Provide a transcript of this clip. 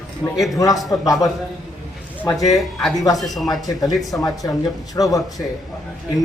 અને એ ઘૃણાસ્પદ બાબતમાં જે આદિવાસી સમાજ છે, દલિત સમાજ છે, અન્ય પીછડો વર્ગ છે.